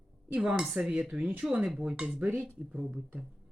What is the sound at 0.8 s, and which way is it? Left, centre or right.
Speech, centre.